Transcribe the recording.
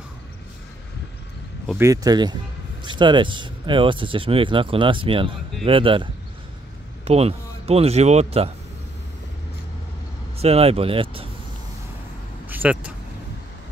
Obitelji, šta reći, evo, ostat ćeš mi uvijek onako nasmijan, vedar, pun života. Sve najbolje, eto. Šteta.